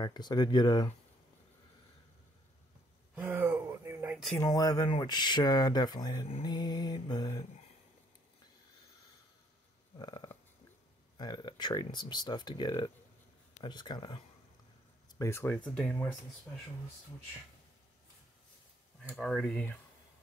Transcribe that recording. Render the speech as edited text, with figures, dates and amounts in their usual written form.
Practice. I did get a new 1911, which I definitely didn't need, but I ended up trading some stuff to get it. I just kind of, it's a Dan Wesson Specialist, which I have already.